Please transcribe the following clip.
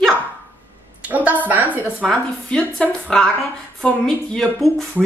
Ja, und das waren sie, das waren die 14 Fragen vom Mid-Year Book.